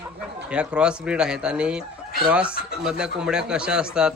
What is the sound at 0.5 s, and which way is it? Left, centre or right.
Speech, centre.